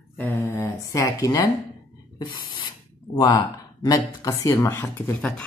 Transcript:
ساكنا، ف ومد قصير مع حركة الفتحة.